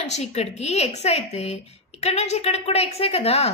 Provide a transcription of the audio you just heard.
నుంచి ఇక్కడికి ఎక్స్ అయితే ఇక్కడ నుంచి ఇక్కడికి కూడా ఎక్సే కదా.